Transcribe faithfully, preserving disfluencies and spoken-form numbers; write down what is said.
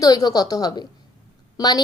দৈর্ঘ্য কত হবে? মানে।